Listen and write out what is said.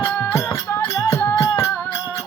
தாயாரா.